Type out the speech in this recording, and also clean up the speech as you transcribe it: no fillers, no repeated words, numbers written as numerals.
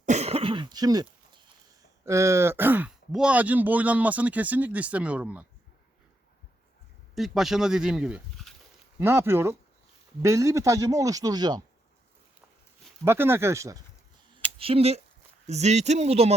Şimdi bu ağacın boylanmasını kesinlikle istemiyorum ben. İlk başında dediğim gibi. Ne yapıyorum? Belli bir tacımı oluşturacağım. Bakın arkadaşlar. Şimdi zeytin budama.